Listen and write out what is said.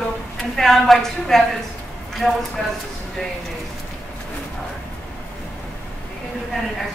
And found by two methods no asbestos in J&J's powder. The independent